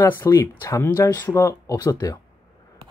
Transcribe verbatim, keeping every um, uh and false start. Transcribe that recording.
Not sleep, 잠잘 수가 없었대요.